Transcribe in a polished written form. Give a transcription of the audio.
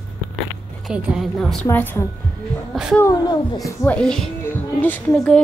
Okay guys, now it's my turn. I feel a little bit sweaty. I'm just gonna go.